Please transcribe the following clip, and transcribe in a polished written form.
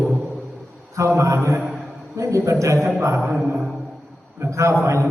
เข้ามาเนี่ยไม่มีปัจจัยสักบาทหนึ่งนะค่าไฟยัง